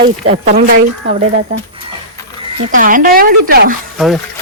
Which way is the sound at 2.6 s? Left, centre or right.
Right.